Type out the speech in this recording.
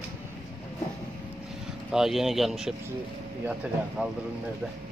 Daha yeni gelmiş hepsi, yatır yani, kaldırılmıyor da.